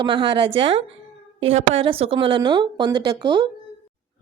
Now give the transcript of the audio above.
మహారాజా, ఇహపర సుఖములను పొందుటకు.